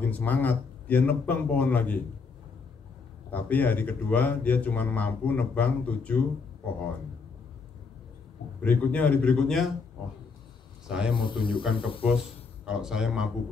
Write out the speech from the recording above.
Semangat, dia nebang pohon lagi. Tapi hari kedua dia cuma mampu nebang 7 pohon. Berikutnya, hari berikutnya, oh, saya mau tunjukkan ke bos kalau saya mampu.